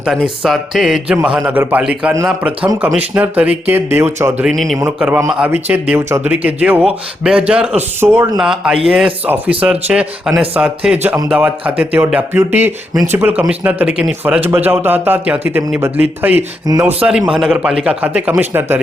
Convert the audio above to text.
તાની સાથે જ મહાનગરપાલિકાના પ્રથમ કમિશનર તરીકે દેવ ચૌધરીની નિમણૂક કરવામાં આવી છે. દેવ ચૌધરી કે જેઓ 2016ના આઈએએસ ઓફિસર છે અને સાથે જ અમદાવાદ ખાતે તેઓ deputy municipal commissioner તરીકેની ફરજ બજાવતા હતા. ત્યાંથી તેમની બદલી થઈ નવસારી મહાનગરપાલિકા ખાતે કમિશનર તરીકે.